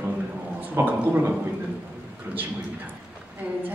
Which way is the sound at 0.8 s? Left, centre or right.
Right.